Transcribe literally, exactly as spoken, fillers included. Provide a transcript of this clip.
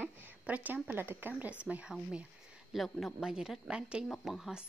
ប្រចាំផលិតកម្មរស្មីហង្សមាស លោកណុប បាយ៉ារិទ្ធ បានចេញមកបង្ហោះ